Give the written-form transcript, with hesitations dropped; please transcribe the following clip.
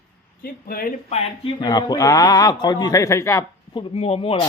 คลิปเผยนี่แปดคลิป อ้าว ยังไม่ อ้าวเขามีใครกล้าพูดมั่วมั่วล่ะ